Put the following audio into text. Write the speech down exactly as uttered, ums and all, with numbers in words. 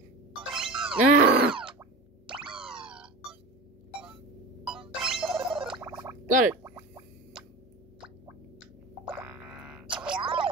Ah! Got it.